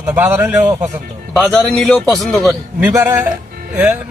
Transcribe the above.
বাজারে নিলেও পছন্দ। বাজারে নিলেও পছন্দ করে। নিবারে।